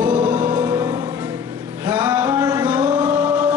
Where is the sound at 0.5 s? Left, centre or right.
Centre.